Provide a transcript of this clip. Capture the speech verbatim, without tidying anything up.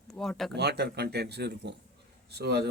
Water. Water contents இருக்கும். So அது.